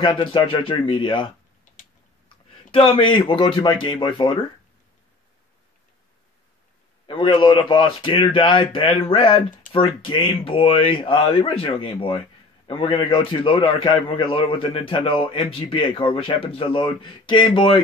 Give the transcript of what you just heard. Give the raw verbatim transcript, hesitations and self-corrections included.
Content, Star Treachery Media. Dummy, we'll go to my Game Boy folder. And we're going to load up uh, Skate or Die, Bad and Rad for Game Boy, uh, the original Game Boy. And we're going to go to Load Archive, and we're going to load it with the Nintendo M G B A card, which happens to load Game Boy.